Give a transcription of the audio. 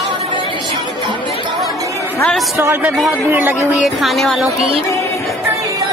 हर stall पे बहुत भीड़ लगी हुई है खाने वालों की।